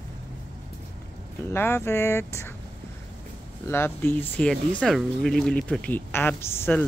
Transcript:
Love it. Love these here. These are really, really pretty. Absolutely.